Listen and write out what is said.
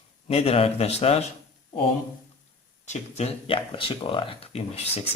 Nedir arkadaşlar? Ohm çıktı yaklaşık olarak 1580.